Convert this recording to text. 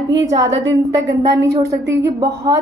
भी ज़्यादा दिन तक गंदा नहीं छोड़ सकती क्योंकि बहुत।